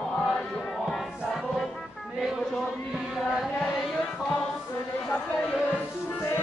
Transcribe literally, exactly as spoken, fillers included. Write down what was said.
Haillons en sabot, mais aujourd'hui la vieille France les appelle sous.